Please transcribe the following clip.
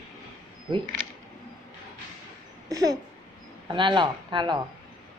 อุ้ย ทำหน้าหล่อท่าหล่อ